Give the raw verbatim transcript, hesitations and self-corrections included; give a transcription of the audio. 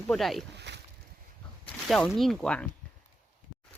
บ่ได้ค่ะเจ้ายิ่งกวาง